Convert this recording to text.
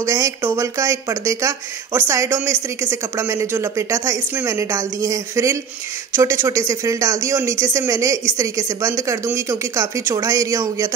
हो गए हैं, एक टॉवल का, एक पर्दे का, और साइडों में इस तरीके से कपड़ा मैंने जो लपेटा था इसमें मैंने डाल दिए हैं फ्रिल, छोटे छोटे से फ्रिल डाल दिए और नीचे से मैंने इस तरीके से बंद कर दूंगी क्योंकि काफ़ी चौड़ा एरिया हो गया था।